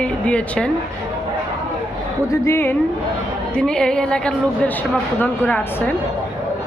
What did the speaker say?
দিয়েছেন। প্রতিদিন তিনি এই এলাকার লোকদের সেবা প্রদান করে আসছেন।